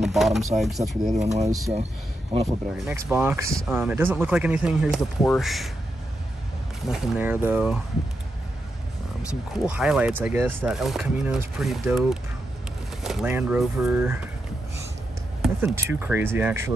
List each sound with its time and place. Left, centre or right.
0.0 s speech: centre
1.1 s speech: right
1.4 s speech: centre
6.9 s speech: centre
9.7 s speech: centre
15.4 s speech: centre